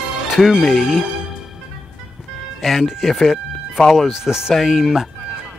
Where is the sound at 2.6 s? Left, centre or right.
Centre.